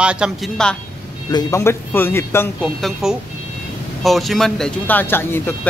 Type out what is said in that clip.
393 Lũy Bóng Bích, phường Hiệp Tân, quận Tân Phú, Hồ Chí Minh để chúng ta trải nghiệm thực tế.